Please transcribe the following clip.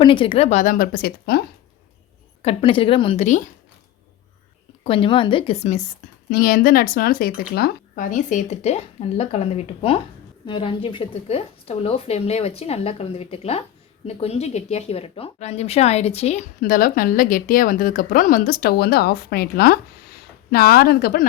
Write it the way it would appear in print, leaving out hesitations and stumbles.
பண்ணி வச்சிருக்கிற பாதாம் பருப்பு சேர்த்துப்போம். கட் பண்ணி வச்சிருக்கிற முந்திரி, கொஞ்சமாக வந்து கிஸ்மிஸ். நீங்கள் எந்த நட்ஸ் வேணாலும் சேர்த்துக்கலாம். அதையும் சேர்த்துட்டு நல்லா கலந்து விட்டுப்போம். ஒரு 5 நிமிஷத்துக்கு ஸ்டவ் லோ ஃப்ளேம்லேயே வச்சு நல்லா கலந்து விட்டுக்கலாம். இன்னும் கொஞ்சம் கெட்டியாகி வரட்டும். ஒரு 5 நிமிஷம் ஆயிடுச்சு. இந்த அளவுக்கு நல்லா கெட்டியாக வந்ததுக்கப்புறம் நம்ம வந்து ஸ்டவ் வந்து ஆஃப் பண்ணிடலாம். நான் ஆறுனதுக்கப்புறம்.